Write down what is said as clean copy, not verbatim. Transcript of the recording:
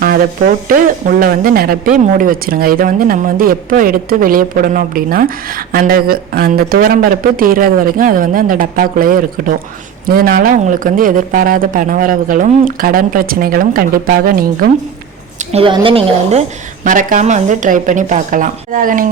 அதை போட்டு உள்ளே வந்து நிரப்பி மூடி வச்சுருங்க. இதை வந்து நம்ம வந்து எப்போ எடுத்து வெளியே போடணும் அப்படின்னா அந்த அந்த துவரம்பருப்பு தீர்றது வரைக்கும் அது வந்து அந்த டப்பாக்குள்ளேயே இருக்கட்டும். இதனால் உங்களுக்கு வந்து எதிர்பாராத பணவரவுகளும் கடன் பிரச்சனைகளும் கண்டிப்பாக நீங்கும். இதை வந்து நீங்கள் வந்து மறக்காமல் வந்து ட்ரை பண்ணி பார்க்கலாம். அதாக நீங்கள்.